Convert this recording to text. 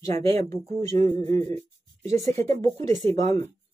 Je sécrétais beaucoup de sébum.